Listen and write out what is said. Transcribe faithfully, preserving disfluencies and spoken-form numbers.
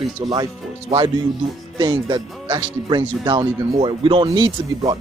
Your life force? Why do you do things that actually brings you down even more? We don't need to be brought.